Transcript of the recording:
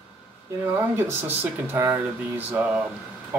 You know, I'm getting so sick and tired of these.